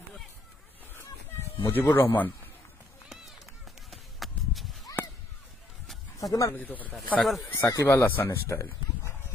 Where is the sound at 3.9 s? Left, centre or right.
Centre.